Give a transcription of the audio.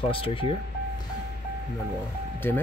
Cluster here, and then we'll dim it.